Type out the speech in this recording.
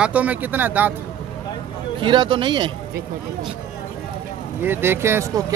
दांतों में कितना है दांत? खीरा तो नहीं है? ये देखें इसको।